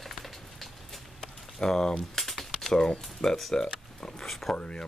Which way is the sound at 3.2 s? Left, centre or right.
Centre.